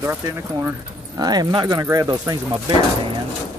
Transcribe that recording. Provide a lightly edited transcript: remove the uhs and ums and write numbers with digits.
Right there in the corner. I am not going to grab those things with my bare hands.